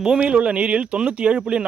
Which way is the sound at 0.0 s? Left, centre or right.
Centre.